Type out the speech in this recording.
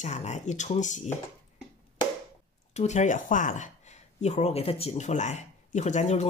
下来一冲洗，猪蹄儿也化了，一会儿我给它紧出来，一会儿咱就用。